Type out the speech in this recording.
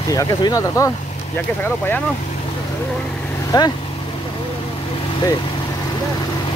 Sí, ya que se vino el tractor, ya que sacarlo para allá, ¿no? ¿Eh? Sí.